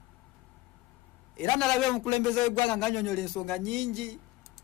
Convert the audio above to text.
Era nalabye omukulembeze w'eggwanga ng'annyonnyola ensonga nnyingi.